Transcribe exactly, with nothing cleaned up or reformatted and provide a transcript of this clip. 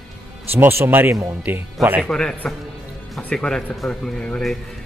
Smosso mari e monti. Qual La è? Sicurezza. La sicurezza è quella che mi vorrei.